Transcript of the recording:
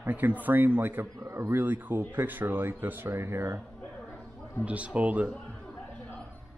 I can frame like a really cool picture like this right here and just hold it.